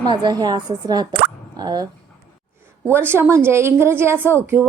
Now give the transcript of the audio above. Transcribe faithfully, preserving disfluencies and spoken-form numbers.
माझं हे असंच राहतं. अ, वर्ष म्हणजे इंग्रजी असो किंवा.